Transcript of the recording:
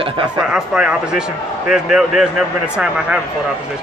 I fight opposition. There's never been a time I haven't fought opposition.